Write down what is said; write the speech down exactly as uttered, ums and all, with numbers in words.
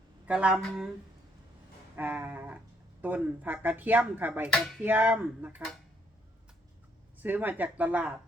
กะหล่ำ อ่าต้นผักกระเทียมค่ะใบกระเทียมนะคะ ซื้อมาจากตลาด